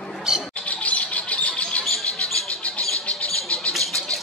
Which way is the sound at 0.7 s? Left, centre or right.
Left.